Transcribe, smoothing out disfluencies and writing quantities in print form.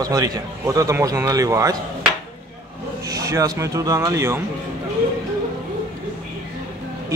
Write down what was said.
Посмотрите, вот это можно наливать. Сейчас мы туда нальем.